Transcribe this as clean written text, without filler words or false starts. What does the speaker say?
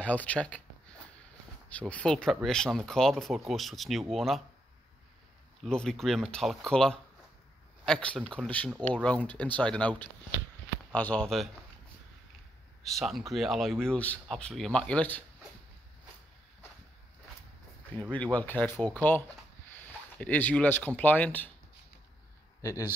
Health check. So full preparation on the car before it goes to its new owner. Lovely grey metallic colour. Excellent condition all round, inside and out, as are the satin grey alloy wheels, absolutely immaculate. Been a really well cared for car. It is ULEZ compliant. It is